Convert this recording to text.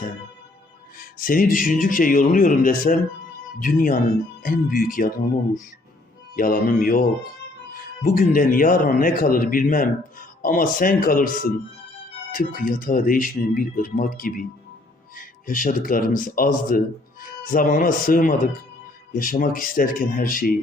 Seni düşündükçe yoruluyorum desem dünyanın en büyük yalanı olur. Yalanım yok. Bugünden yarına ne kalır bilmem ama sen kalırsın. Tıpkı yatağı değişmeyen bir ırmak gibi. Yaşadıklarımız azdı. Zamana sığmadık. Yaşamak isterken her şeyi.